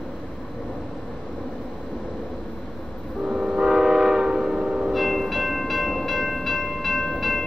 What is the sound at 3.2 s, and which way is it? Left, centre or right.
Train, right.